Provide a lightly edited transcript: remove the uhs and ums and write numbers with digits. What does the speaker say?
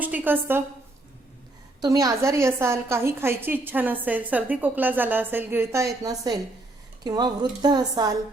पौष्टिक असतं. तुम्ही आजारी असाल, काही खायची इच्छा नसेल, सर्दी खोकला झाला असेल, गिळता येत नसेल किंवा वृद्ध असाल.